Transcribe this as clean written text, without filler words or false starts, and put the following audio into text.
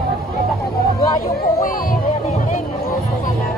Ayu kuwi.